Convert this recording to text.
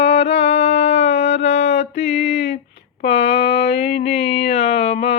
রাতি পাইনি।